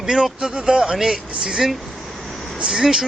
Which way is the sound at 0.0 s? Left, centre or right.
Centre.